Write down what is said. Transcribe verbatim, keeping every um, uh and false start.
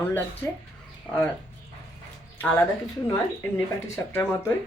লাগছে। আর আলাদা কিছু নয়, এমনি পাটিসাপটার মতোই।